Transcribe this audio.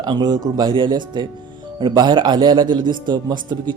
आंघोळ करून बाहेर आली असते आणि बाहेर आल्या आल्या तिला दिसतं मस्तपैकी.